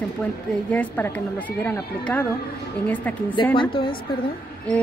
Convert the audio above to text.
En Puente, ya es para que nos los hubieran aplicado en esta quincena. ¿De cuánto es, perdón?